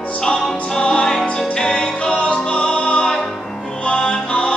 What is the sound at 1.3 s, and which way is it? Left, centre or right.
Music, centre.